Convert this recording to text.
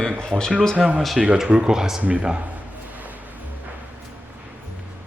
거실로 사용하시기가 좋을 것 같습니다.